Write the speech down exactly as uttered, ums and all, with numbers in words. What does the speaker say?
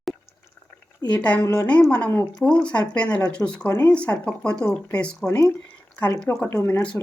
ఈ టైంలోనే మనం ఉప్పు సరిపోయింది ఇలా చూసుకొని, సరిపోకపోతే ఉప్పు వేసుకొని కలిపి ఒక టూ మినిట్స్.